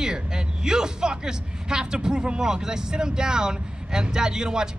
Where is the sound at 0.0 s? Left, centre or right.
Centre.